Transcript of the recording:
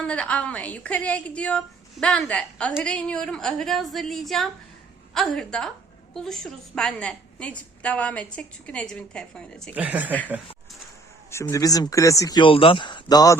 Almaya yukarıya gidiyor. Ben de ahıra iniyorum. Ahırı hazırlayacağım. Ahırda buluşuruz benle. Necip devam edecek çünkü Necip'in telefonuyla çekiyoruz. Şimdi bizim klasik yoldan dağa.